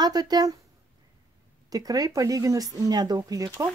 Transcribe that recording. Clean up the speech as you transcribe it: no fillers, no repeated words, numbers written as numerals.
Matote, tikrai palyginus nedaug liko.